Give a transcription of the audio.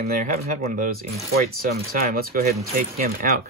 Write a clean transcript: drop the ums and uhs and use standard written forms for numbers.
In there. Haven't had one of those in quite some time. Let's go ahead and take him out.